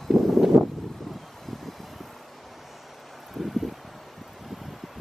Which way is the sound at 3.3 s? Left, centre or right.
Centre.